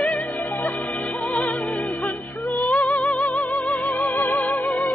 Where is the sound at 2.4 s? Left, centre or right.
Left.